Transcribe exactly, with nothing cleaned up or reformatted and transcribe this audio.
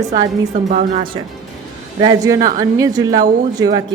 વરસાદની સંભાવના છે. રાજ્યના અન્ય જિલ્લાઓ જેવા કે